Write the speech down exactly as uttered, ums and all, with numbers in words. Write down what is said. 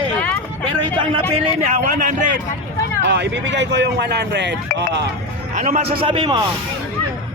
Pero ito ang napili niya, one hundred. Oh, ibibigay ko yung one hundred. Oh. Ano masasabi mo?